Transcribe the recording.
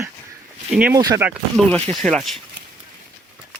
I nie muszę tak dużo się schylać.